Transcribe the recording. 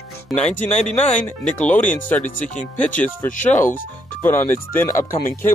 In 1999, Nickelodeon started seeking pitches for shows to put on its then upcoming cable.